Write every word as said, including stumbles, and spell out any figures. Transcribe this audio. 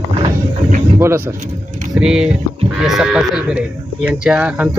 बोला सर. श्री येसप्पा सलगरे यांच्या.